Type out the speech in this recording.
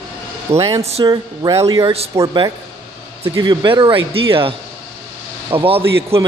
Lancer Ralliart Sportback to give you a better idea of all the equipment.